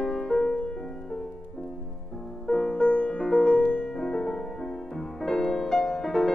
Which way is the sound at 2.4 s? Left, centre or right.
Left.